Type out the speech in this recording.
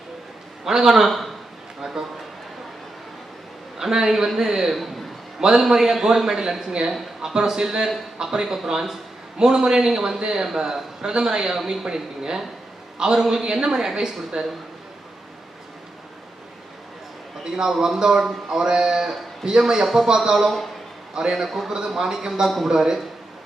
வணக்கம் அண்ணா. வணக்கம். அண்ணா, நீங்கள் வந்து முதல் முறையாக கோல்டு மெடல் அடிச்சிங்க, அப்புறம் சில்வர், அப்புறம் இப்போ பிரான்ஸ். மூணு முறையாக நீங்கள் வந்து நம்ம பிரதமர் ஐயாவை மீட் பண்ணியிருக்கீங்க. அவர் உங்களுக்கு என்ன மாதிரி அட்வைஸ் கொடுத்தாரு? பார்த்தீங்கன்னா அவர் வந்தவன் அவரை பிஎம்ஐ எப்போ பார்த்தாலும் அவரை என்னை கூப்பிடுறது மாணிக்கம் தான் கூப்பிடுவார்.